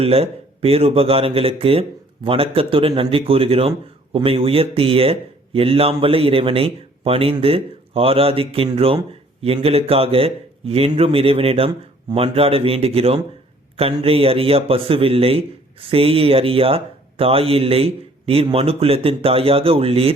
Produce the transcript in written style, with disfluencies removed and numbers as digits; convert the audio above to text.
உள்ள பேருபகாரங்களுக்கு வணக்கத்துடன் நன்றி கூறுகிறோம். உம்மை உயர்த்திய எல்லாம் வல்ல இறைவனை பணிந்து ஆராதிக்கின்றோம். எங்களுக்காக என்றும் இறைவனிடம் மன்றாட வேண்டுகிறோம். கன்றை அறியா பசுவில்லை, சேயை அறியா தாயில்லை, நீர் மனுக்குலத்தின் தாயாக உள்ளீர்.